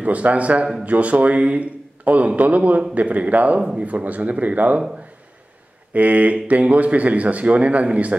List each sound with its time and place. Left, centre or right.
0.0 s a man's voice: right
5.9 s a man's voice: right